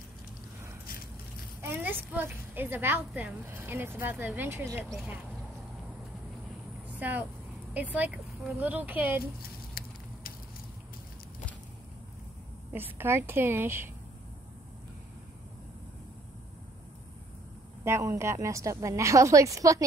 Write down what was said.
And this book is about them, and it's about the adventures that they have. So, it's like for a little kid. It's cartoonish. That one got messed up, but now it looks funny.